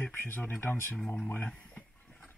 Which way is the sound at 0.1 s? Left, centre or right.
Left.